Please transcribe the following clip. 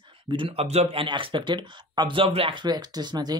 Between observed and expected. Observe र एक्सपेक्टेडमा चाहिँ।